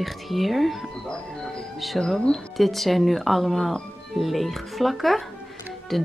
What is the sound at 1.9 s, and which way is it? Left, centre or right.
Speech, centre.